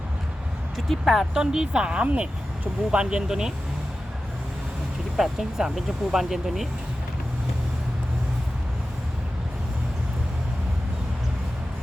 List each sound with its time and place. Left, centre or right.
0.9 s speech: centre
1.3 s speech: centre
5.1 s speech: centre